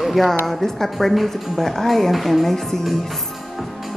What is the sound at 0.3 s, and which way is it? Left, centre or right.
A woman's voice, centre.